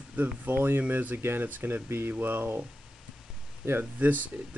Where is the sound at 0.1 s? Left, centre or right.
Right.